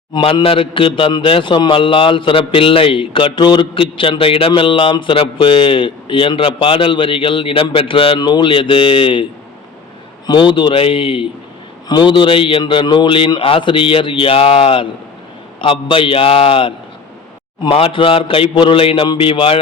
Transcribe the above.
மன்னருக்கு தன் தேசம் அல்லால் சிறப்பில்லை, கற்றோருக்குச் சென்ற இடமெல்லாம் சிறப்பு என்ற பாடல் வரிகள் இடம்பெற்ற நூல் எது? மூதுரை. மூதுரை என்ற நூலின் ஆசிரியர் யார்? ஔவையார். மாற்றார் கைப்பொருளை நம்பி வாழ.